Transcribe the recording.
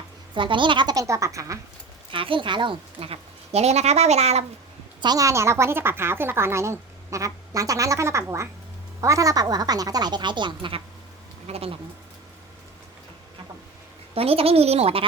ส่วนตัวนี้นะครับจะเป็นตัวปรับขา ขาขึ้นขาลงนะครับ อย่าลืมนะครับว่าเวลาเราใช้งานเนี่ยเราควรที่จะปรับขาขึ้นมาก่อนหน่อยนึงนะครับ หลังจากนั้นเราค่อยมาปรับหัว เพราะว่าถ้าเราปรับหัวเขาก่อนเนี่ยเขาจะไหลไปท้ายเตียงนะครับ ก็จะเป็นแบบนี้ ครับผม ตัวนี้จะไม่มีรีโมทนะครับ